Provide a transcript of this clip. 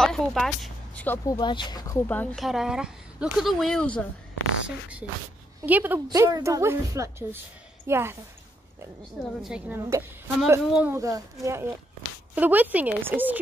A cool badge. It's got a pool badge. Cool badge. Carrera. Look at the wheels though. Sexy. Yeah, but the big Sorry about the reflectors. Yeah. Still haven't taken them off. I'm having one more go. Yeah. But the weird thing is, it's